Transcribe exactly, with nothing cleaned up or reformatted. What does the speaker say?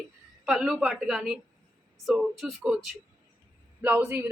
పళ్ళు పార్ట్ కానీ, సో చూసుకోవచ్చు. బ్లౌజ్ ఈ విధంగా.